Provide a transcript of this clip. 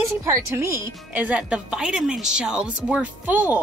Easy part to me is that the vitamin shelves were full.